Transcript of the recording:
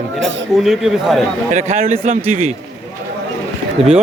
এটা কোন ইউটিউবে ছাড়েন? এটা খায়রুল ইসলাম টিভি।